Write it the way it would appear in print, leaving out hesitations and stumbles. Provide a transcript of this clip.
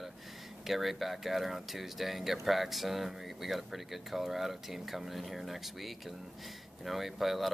Get right back at her on Tuesday and get practicing. We got a pretty good Colorado team coming in here next week, and you know, we play a lot of